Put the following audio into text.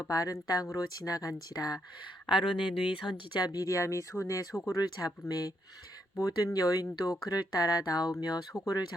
마른 땅으로 지나간지라. 아론의 누이 선지자 미리암이 손에 소고를 잡음에 모든 여인도 그를 따라 나오며 소고를